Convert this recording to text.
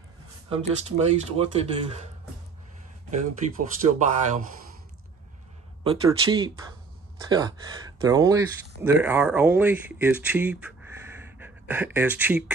I'm just amazed at what they do. And people still buy them. But they're cheap. Yeah, they are only as cheap as cheap.